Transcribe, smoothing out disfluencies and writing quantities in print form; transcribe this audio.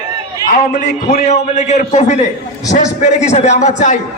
আওয়ামী লীগ, খুনি আওয়ামী লীগের কফিনে শেষ পেরেক হিসেবে আমরা চাই।